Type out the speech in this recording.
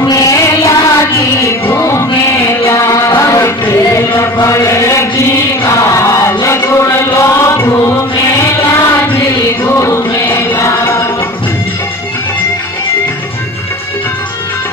घूमेला जी घूमेला। तेल बड़े जी काल गुड़लो घूमेला जी घूमेला।